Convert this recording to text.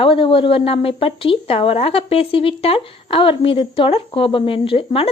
ஒருவர் நம்மை பற்றி தவறாக பேசிவிட்டால் அவர் மீது தொடர் கோபம் என்று.